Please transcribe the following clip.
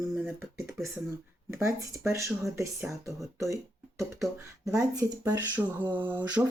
У мене підписано 21.10, тобто 21 жовтня.